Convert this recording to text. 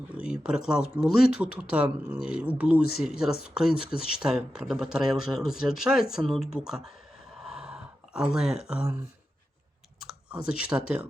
І переклав молитву тут у блузі. Зараз українською зачитаю, правда, батарея вже розряджається ноутбука, але зачитати.